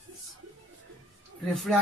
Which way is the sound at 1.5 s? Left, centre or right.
Centre.